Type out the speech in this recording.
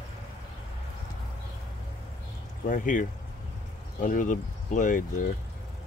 Right here, under the blade there.